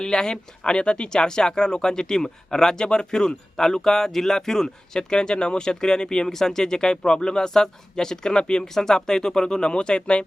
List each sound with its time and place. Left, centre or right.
0.0 s speech: left
6.2 s speech: centre
8.6 s speech: centre; by 10.2 s left